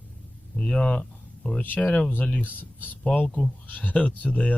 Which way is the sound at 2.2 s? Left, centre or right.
Left.